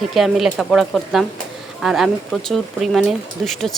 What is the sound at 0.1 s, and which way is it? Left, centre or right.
Speech, centre.